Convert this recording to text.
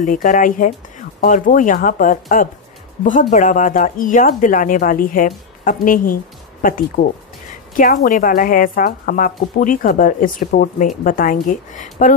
लेकर आई है और वो यहाँ पर अब बहुत बड़ा वादा याद दिलाने वाली है अपने ही पति को। क्या होने वाला है ऐसा, हम आपको पूरी खबर इस रिपोर्ट में बताएंगे। पर।